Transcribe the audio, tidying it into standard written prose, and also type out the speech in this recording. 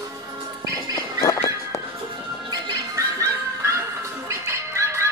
(no speech)